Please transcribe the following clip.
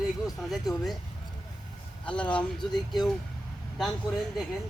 এই গোরস্থানে যেতে হবে। আল্লাহ রহম, যদি কেউ দান করেন দেখেন।